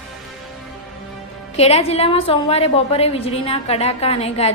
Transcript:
ખેડા જિલ્લામાં સોમવારે બપોરે વીજળીના કડાકા અને